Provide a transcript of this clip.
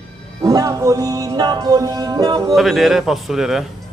Napoli, Napoli, Napoli. Fai vedere, posso vedere?